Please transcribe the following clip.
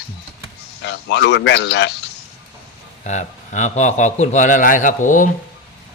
เออหมอดูแม่นๆแหละ ครับพ่อขอบคุณพ่อหลายๆครับผม